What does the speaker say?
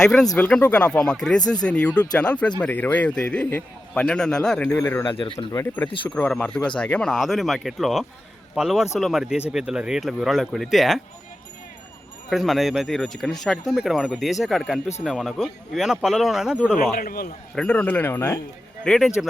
Hi friends, welcome to Gana Pharma Creations in YouTube channel. Friends, మరి 20వ తేదీ 12వ నెల 2024 జరుగుతున్నటువంటి ప్రతి శుక్రవారం అరుదుగా సాగే మన ఆదోని మార్కెట్లో పలు వరుసలో మరి దేశ పెద్దల రేట్ల వివరాలకు వెళితే ఫ్రెండ్స్, మన ఏమైతే ఈరోజు చికెన్ స్టార్ట్ చేద్దాం. ఇక్కడ మనకు దేశ కార్డు కనిపిస్తున్నాయి మనకు. ఇవేనా పళ్ళలోనైనా దూడలో? రెండు రెండులోనే ఉన్నాయి. రేట్ ఏం చెప్పినారు?